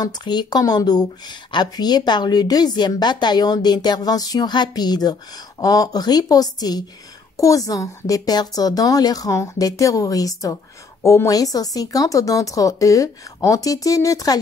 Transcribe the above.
Infanterie Commando, appuyés par le 2e bataillon d'intervention rapide, ont riposté, causant des pertes dans les rangs des terroristes. Au moins 50 d'entre eux ont été neutralisés.